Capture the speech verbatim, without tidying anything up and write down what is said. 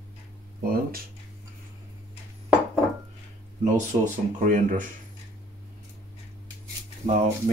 Boiled, and also some coriander. Now.